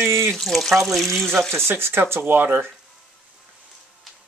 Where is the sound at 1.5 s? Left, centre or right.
Right.